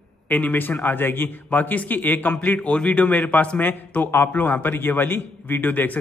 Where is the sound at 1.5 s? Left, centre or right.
Left.